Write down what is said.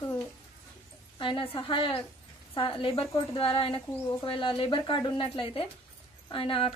ఆయన సహాయ labour court ద్వారా ఆయనకు ఒకవేళ లేబర్ కార్డు ఉన్నట్లయితే ఆయన.